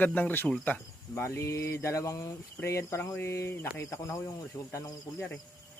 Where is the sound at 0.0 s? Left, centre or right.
Left.